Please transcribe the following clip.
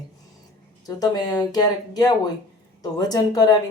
જો તમે ક્યારેક ગયા હોય તો વજન કરાવી.